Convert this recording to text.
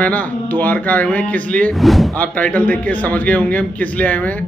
है ना, द्वारका आए हुए हैं। किस लिए? आप टाइटल देख के समझ गए होंगे हम किस लिए आए हुए हैं।